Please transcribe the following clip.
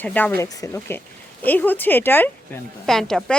Double XL, ওকে। এই হচ্ছে এটার প্যান্টটা। প্যান্টটা।